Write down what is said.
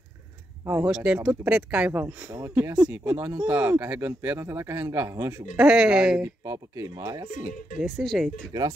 Ó, o rosto dele tudo preto, carvão. Então aqui é assim, quando nós não tá carregando pedra, nós tá carregando garrancho, galho de pau pra queimar, é assim. Desse jeito. E graças